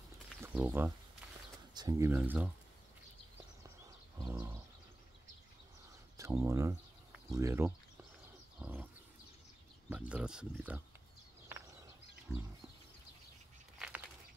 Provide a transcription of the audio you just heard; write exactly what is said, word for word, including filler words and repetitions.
도로가 생기면서 어, 정문을 우회로 어, 만들었습니다. 음.